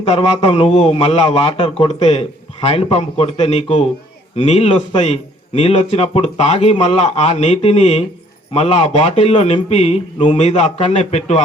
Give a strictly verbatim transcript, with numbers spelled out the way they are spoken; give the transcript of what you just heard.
తర్వాత నువ్వు మళ్ళా వాటర్ కొడితే, హ్యాండ్ పంప్ కొడితే నీకు నీళ్ళు వస్తాయి. నీళ్ళు వచ్చినప్పుడు తాగి మళ్ళా ఆ నీటిని మళ్ళా ఆ బాటిల్లో నింపి నువ్వు మీద అక్కడనే పెట్టు.